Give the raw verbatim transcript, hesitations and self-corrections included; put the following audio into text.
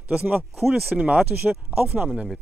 dass man coole cinematische Aufnahmen damit